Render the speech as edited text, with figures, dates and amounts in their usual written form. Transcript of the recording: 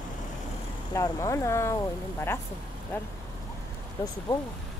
La hormona o el embarazo, claro, lo supongo.